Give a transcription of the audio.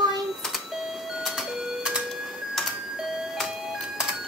Points.